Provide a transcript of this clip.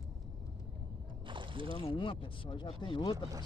Tirando uma, pessoal, já tem outra, pessoal.